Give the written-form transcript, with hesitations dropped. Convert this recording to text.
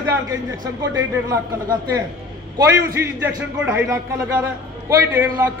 हजार के इंजेक्शन को 1.5-1.5 लाख का लगाते हैं। कोई उसी इंजेक्शन को 2.5 लाख का लगा रहा है, कोई 1.5 लाख।